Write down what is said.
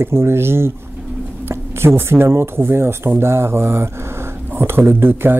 Technologies qui ont finalement trouvé un standard entre le 2K.